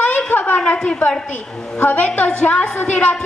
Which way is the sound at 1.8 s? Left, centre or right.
Left.